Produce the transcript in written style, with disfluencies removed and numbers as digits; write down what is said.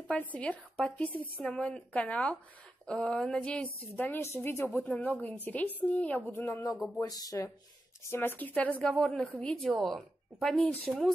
Пальцы вверх, подписывайтесь на мой канал. Надеюсь, в дальнейшем видео будет намного интереснее, я буду намного больше снимать каких-то разговорных видео, поменьше музыки.